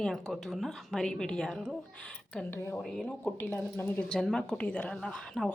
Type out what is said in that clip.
ಹಾಕೋದನ್ನ ಮರಿಬೇಡಿ ಯಾರೂ. ಯಾಕಂದರೆ ಅವ್ರು ಏನೂ ಕೊಟ್ಟಿಲ್ಲ ಅಂದರೆ ನಮಗೆ ಜನ್ಮ ಕೊಟ್ಟಿದ್ದಾರಲ್ಲ, ನಾವು.